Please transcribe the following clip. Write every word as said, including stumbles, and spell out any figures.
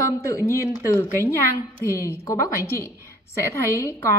Thơm tự nhiên từ cái nhang thì cô bác và anh chị sẽ thấy có.